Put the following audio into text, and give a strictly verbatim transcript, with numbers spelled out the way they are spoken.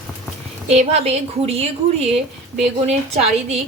এভাবে ঘুরিয়ে ঘুরিয়ে বেগুনের চারিদিক।